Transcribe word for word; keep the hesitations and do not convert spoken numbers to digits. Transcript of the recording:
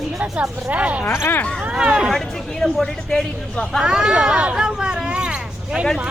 என்னடா சாப்பிடுற? ஆ, ஆ. கடிச்சு கீழே போட்டுட்டு தேடிட்டு இருப்பா. அதான் பாரு. கடிச்சு.